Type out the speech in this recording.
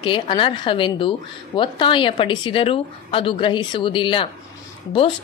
ಅನರ್ಹವೆಂದು ಒತ್ತಾಯಪಡಿಸಿದರೂ ಅದು ಗ್ರಹಿಸುವುದಿಲ್ಲ.